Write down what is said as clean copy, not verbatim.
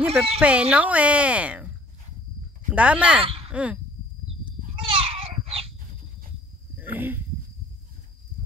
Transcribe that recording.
Như bè bè nó về. Đó mà. Ừ.